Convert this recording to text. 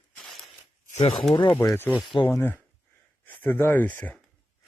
Це хвороба, я цього слова не стидаюся.